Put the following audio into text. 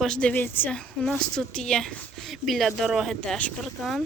Ось дивіться, у нас тут є біля дороги теж паркан.